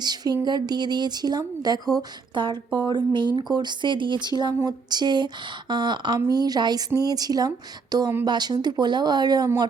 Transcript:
Finger দিয়ে দিয়েছিলাম দেখো। তারপর মেইন কোর্সে দিয়েছিলাম হচ্ছে, আমি রাইস নিয়েছিলাম, তো বাসন্তী পোলাও আর।